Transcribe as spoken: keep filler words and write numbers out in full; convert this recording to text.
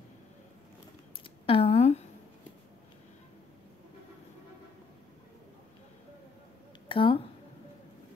Un K.